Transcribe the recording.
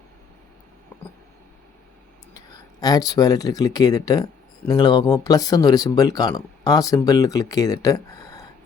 Ads വാലറ്റിൽ click ചെയ്തിട്ട് നിങ്ങൾ നോക്കുമ്പോൾ പ്ലസ് എന്നൊരു സിമ്പൽ കാണും. ആ സിമ്പലിൽ ക്ലിക്ക് ചെയ്തിട്ട്.